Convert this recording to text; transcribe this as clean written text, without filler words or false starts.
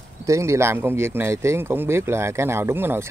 Tiến đi làm công việc này Tiến cũng biết là cái nào đúng cái nào sai.